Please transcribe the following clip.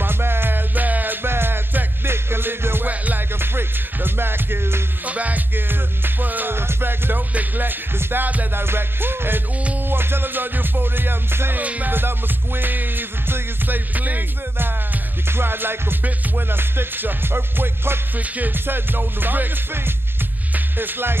My mad, mad, mad technique can leave you wet like a freak. The Mac is back in full effect. Don't neglect the style that I wreck. And ooh, I'm telling on you 40 MCs that I'ma squeeze until you say please. You cried like a bitch when I stick ya. Earthquake country kid 10 on the Rick. It's like